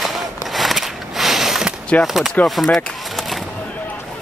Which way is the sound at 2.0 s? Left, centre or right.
Centre.